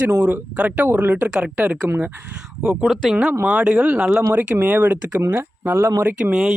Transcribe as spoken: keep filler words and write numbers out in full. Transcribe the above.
நூறு கரெக்டாக ஒரு லிட்டர் கரெக்டாக இருக்குங்க. கொடுத்தீங்கன்னா மாடுகள் நல்ல முறைக்கு மேவு எடுத்துக்குங்க, நல்ல முறைக்கு மேய்.